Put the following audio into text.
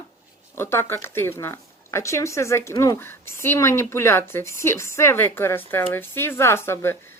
Отак активно. А чим все Ну, всі маніпуляції, все використали, всі засоби.